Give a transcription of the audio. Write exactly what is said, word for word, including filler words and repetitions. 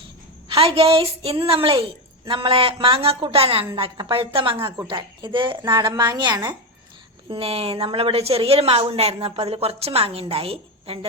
Hi guys, ഇന്ന് നമ്മളെ നമ്മളെ മാങ്ങാക്കൂട്ടാനാണ് ഉണ്ടാക്കുന്നത്, പഴുത്ത മാങ്ങാക്കൂട്ടാൻ. ഇത് നാടൻ മാങ്ങയാണ്. പിന്നെ നമ്മളിവിടെ ചെറിയൊരു മാവുണ്ടായിരുന്നു, അപ്പോൾ അതിൽ കുറച്ച് മാങ്ങ ഉണ്ടായി. രണ്ട്.